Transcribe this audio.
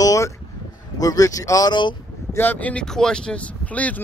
Lord with Ritchey Auto. You have any questions, please do